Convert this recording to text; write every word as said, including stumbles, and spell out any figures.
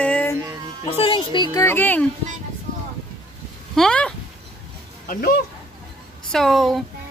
Asa yung speaker, ging? Huh? Ano? So,